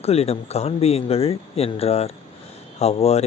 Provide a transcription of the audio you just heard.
மக்களிடம் காண்பியுங்கள் என்றார். அவ்வாறே.